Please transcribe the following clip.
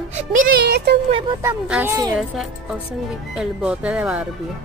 Mire, este es nuevo también. Así es, ese el bote de Barbie.